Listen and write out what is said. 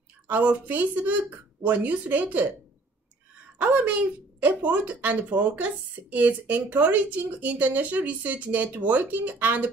our Facebook, or newsletter. Our main effort and focus is encouraging international research networking and